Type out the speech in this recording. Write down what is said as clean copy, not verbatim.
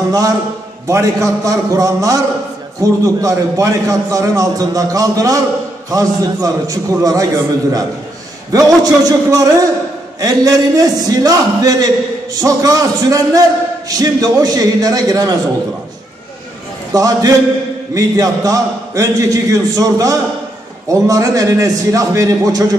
Barikatlar kuranlar kurdukları barikatların altında kaldılar, kazdıkları çukurlara gömüldüler. Ve o çocukları ellerine silah verip sokağa sürenler şimdi o şehirlere giremez oldular. Daha dün Midyat'ta, önceki gün Sur'da onların eline silah verip o çocuk